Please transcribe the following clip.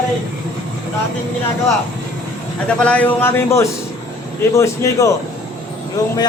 Sa ating ginagawa. Ito pala yung aming boss, si Boss Nico. Yung may